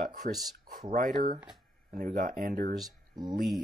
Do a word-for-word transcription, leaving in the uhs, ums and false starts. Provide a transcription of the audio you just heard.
Chris Kreider, and then we got Anders Lee.